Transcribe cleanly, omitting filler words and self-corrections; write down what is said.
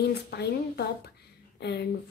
Spinpup and